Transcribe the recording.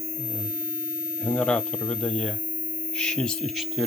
Генератор видає 6,4.